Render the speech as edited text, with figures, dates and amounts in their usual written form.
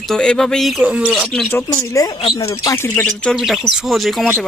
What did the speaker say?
তো এভাবেই আপনার যত্ন নিলে আপনার পাখির পেটের চর্বিটা খুব সহজেই কমাতে পারবেন।